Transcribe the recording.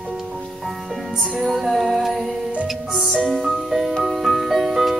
Until I see.